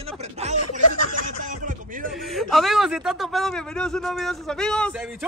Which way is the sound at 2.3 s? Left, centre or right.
Centre.